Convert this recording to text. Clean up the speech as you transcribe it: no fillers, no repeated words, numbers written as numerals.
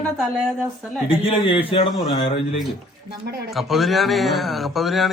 തലേ ദിവസം അല്ലേ? ഇടുക്കിയിലേക്ക് ഏഷ്യാടെന്ന് പറഞ്ഞു, ഹൈ റേഞ്ചിലേക്ക്. കപ്പ ബിരിയാണി.